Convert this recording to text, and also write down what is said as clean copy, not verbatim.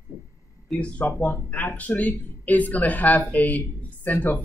This sharp one actually is going to have a center of